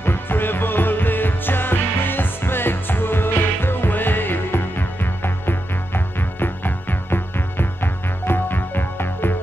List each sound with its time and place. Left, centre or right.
0.0 s music: left